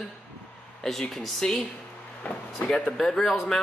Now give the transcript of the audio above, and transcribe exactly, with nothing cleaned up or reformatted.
As you can see, so you got the bed rails mounted.